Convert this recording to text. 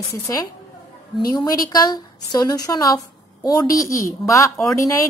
Numerical solution of ODE বা ordinary.